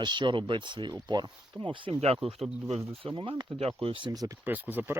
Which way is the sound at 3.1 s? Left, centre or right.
Right.